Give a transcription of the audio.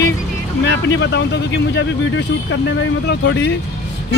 मैं अपनी बताऊं तो, क्योंकि मुझे अभी वीडियो शूट करने में भी मतलब थोड़ी।